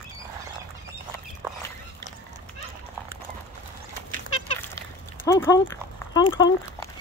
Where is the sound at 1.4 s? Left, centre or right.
Centre.